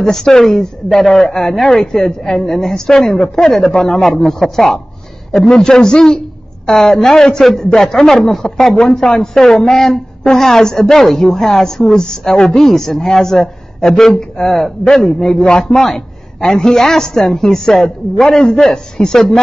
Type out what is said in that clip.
The stories that are narrated and the historian reported upon Umar ibn al-Khattab. Ibn al-Jawzi narrated that Umar ibn al-Khattab one time saw a man who has a belly, who is obese and has a big belly, maybe like mine. And he asked him, he said, "What is this?" He said,